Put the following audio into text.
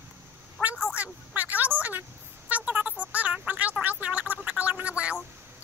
1 a.m. But I already, tried to go to sleep, pero 1 hour, 2 hours na wala pa akong patulog, mga jay.